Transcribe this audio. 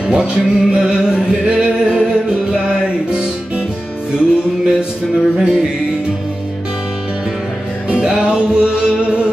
Watching the headlights through the mist and the rain. And I would.